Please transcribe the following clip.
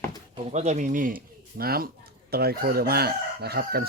ผมก็จะมีนี่น้ำไตรโคเดอร์มานะครับกัน